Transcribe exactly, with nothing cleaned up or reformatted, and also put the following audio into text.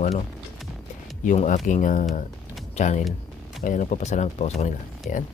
ano, yung aking uh, channel. Kaya nagpapasalamat po ako sa kanila. Ayan.